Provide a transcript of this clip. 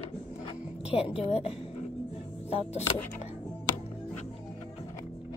Can't do it without the soup.